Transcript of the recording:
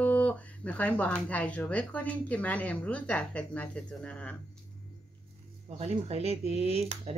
می‌خوایم با هم تجربه کنیم که من امروز در خدمتتونم. باقالی می‌خوای لیدی؟ آره.